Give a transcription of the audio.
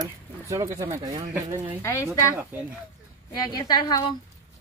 Solo que se me cayeron ahí. Ahí está. Y aquí está el jabón.